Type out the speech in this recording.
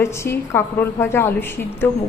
করেছি কাঁকরোল ভাজা, আলু সিদ্ধ, মুগ।